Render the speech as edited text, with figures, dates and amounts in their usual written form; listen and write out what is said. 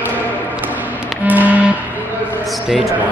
Stage 1.